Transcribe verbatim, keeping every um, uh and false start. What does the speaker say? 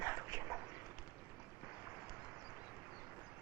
Руїна.